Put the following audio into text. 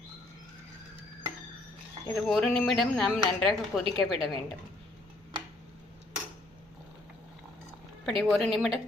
இது ஒரு நிமிடம் நாம் நன்றாக கொதிக்க விட வேண்டும். இப்படி ஒரு நிமிடம்.